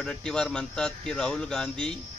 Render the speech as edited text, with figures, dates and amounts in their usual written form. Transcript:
वडेट्टीवार म्हणतात की राहुल गांधी.